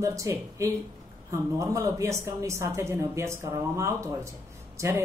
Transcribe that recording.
છે એ નોર્મલ અભ્યાસક્રમની સાથે જ એને અભ્યાસ કરાવવામાં આવતો હોય છે. જ્યારે